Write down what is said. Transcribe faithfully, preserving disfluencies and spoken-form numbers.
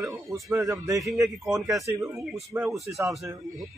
उसमें जब देखेंगे कि कौन कैसे, उसमें उस हिसाब से।